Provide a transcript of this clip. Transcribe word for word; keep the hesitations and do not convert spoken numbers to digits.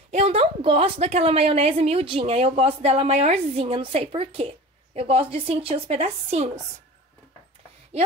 Eu não gosto daquela maionese miudinha, eu gosto dela maiorzinha, não sei porquê. Eu gosto de sentir os pedacinhos. E eu